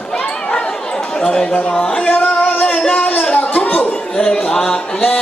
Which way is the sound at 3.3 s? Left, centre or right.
Left.